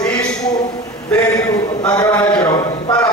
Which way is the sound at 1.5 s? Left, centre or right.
Centre.